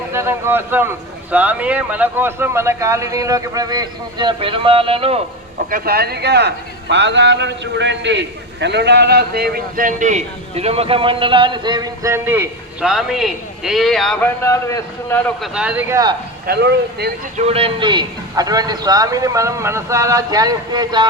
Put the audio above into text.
కోసం స్వామియే మన కోసం మన కాలనీలోకి ప్రవేశించిన పెరుమాలను ఒకసారిగా పాదాలను చూడండి, కనులారా సేవించండి, తిరుముఖ మండలాన్ని సేవించండి. స్వామి ఏ ఏ ఆభరణాలు వేస్తున్నాడో ఒకసారిగా కనులు తెరిచి చూడండి. అటువంటి స్వామిని మనం మనసారా ధ్యానిస్తే చాలు.